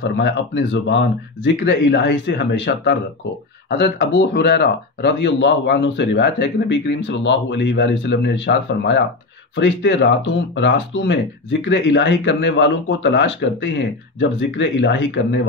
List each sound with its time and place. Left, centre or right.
0.0 s speech: left